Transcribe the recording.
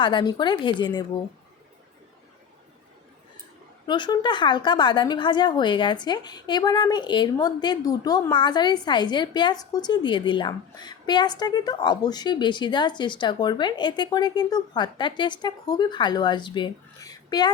বাদামি করে ভেজে নেব। রসুনটা হালকা বাদামি ভাজা হয়ে গেছে। এবার আমি এর মধ্যে দুটো মাঝারি সাইজের পেঁয়াজ কুচি দিয়ে দিলাম। পেঁয়াজটা কিন্তু অবশ্যই বেশি দেওয়ার চেষ্টা করবেন, এতে করে কিন্তু ভর্তার টেস্টটা খুবই ভালো আসবে। পেঁয়াজ।